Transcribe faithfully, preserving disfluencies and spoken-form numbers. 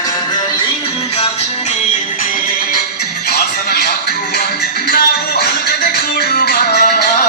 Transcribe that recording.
ಲಿಂಗಾರ್ಚನೆಯಂತೆ ಆಸನ ಹಾಕುವ ನಾವು ಅಲುಗದೆ ಕೂಡುವ.